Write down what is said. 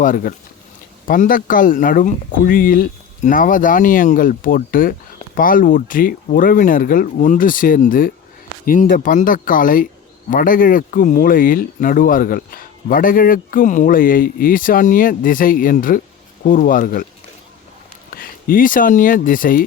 பந்தக்கால் நடும் குழியில் நவதானியங்கள் போட்டு பால் ஊற்றி உறவினர்கள் ஒன்று சேர்ந்து இந்த பந்தக்காலை வடகிழக்கு மூலையில் நடுவார்கள். வடகிழக்கு மூலையை ஈசான்ய திசை என்று கூறுவார்கள். ஈசான்ய திசை.